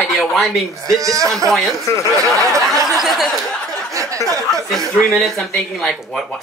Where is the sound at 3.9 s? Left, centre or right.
Right.